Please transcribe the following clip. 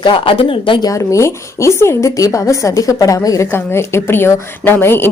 அதனாலதான் யாருமே ஈஸியா இந்த தீபாவை சந்தேகப்படாம இருக்காங்க. எப்படியோ நாம.